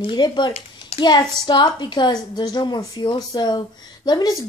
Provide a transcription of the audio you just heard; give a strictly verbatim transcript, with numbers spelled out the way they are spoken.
Need it, but yeah, it stopped because there's no more fuel. So let me just